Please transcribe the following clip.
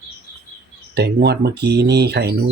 แต่งวดเมื่อกี้นี่ไข่นุ้